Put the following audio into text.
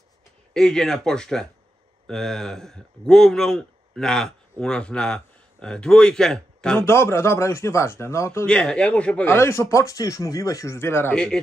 Idzie na pocztę główną, u nas na dwójkę. Tam. No dobra, dobra, już nieważne. No to... Nie, ja muszę powiedzieć. Ale już o poczcie już mówiłeś już wiele razy.